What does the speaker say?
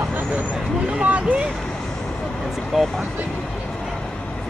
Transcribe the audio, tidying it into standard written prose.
เดินไหนดี เห็นสิงโตปะ?